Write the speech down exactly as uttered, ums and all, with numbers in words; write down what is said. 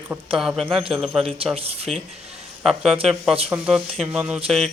করতে হবে না, delivery charge free. আপনাদের পছন্দ থিম অনুযায়ী।